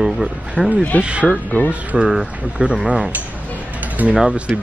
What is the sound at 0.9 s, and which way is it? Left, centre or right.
Speech, left.